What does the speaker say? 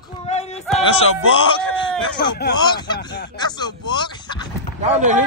That's a buck. That's a buck. That's a buck. Y'all in.